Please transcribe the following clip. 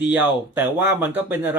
ดียว แต่ว่ามันก็เป็นอะไ